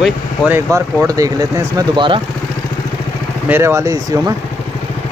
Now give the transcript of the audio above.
और एक bar code देख लेते हैं इसमें दोबारा मेरे वाले ECU में।